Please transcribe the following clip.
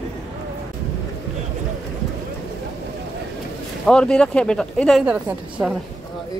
और भी रखे बेटा, इधर इधर रखें सारे।